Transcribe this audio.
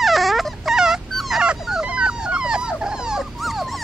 (no speech)